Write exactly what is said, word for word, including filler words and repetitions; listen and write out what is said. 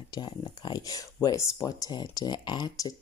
Nadia Nakai were spotted at.